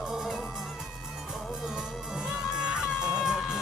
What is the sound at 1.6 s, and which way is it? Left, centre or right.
Music, centre.